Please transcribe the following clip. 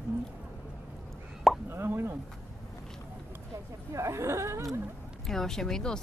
Não é ruim, não. É pior. Eu achei meio doce.